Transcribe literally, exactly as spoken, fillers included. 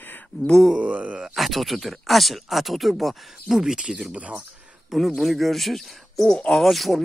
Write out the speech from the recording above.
Bu ətotudur. Əsl ətotu bu, bu bitkidir bu da. Bunu bunu görürsünüz. O ağac forması.